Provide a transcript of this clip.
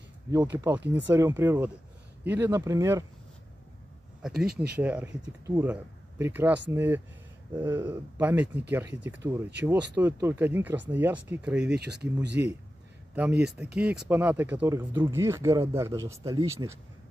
Елки-палки, не царем природы. Или, например, отличнейшая архитектура, прекрасные памятники архитектуры. Чего стоит только один Красноярский краеведческий музей. Там есть такие экспонаты, которых в других городах, даже в столичных,